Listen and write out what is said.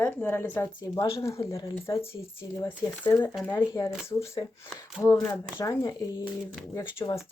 Для реалізації бажаного, для реалізації цілі. У вас є сили, енергія, ресурси, головне бажання, і якщо у вас